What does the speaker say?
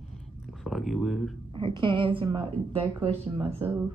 Foggy Wiz. I can't answer that question myself.